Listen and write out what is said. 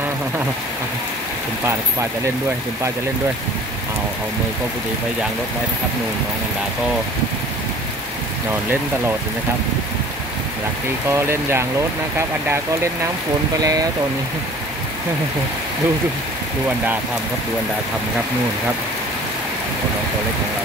คุณป้าจะเล่นด้วยคุณป้าจะเล่นด้วยเอามือก็กุฏิไปยางรถไว้นะครับนู่นน้องอันดาก็ นอนเล่นตลอดเลยนะครับ ลักกี้ก็เล่นยางรถนะครับอันดาก็เล่นน้ำฝนไปแล้วตอนนี้ ดูอันดาทำครับดูอันดาทำครับนู่นครับ น้องตัวเล็กของเรา